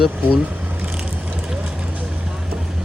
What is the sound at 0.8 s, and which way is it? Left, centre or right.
Vehicle, right.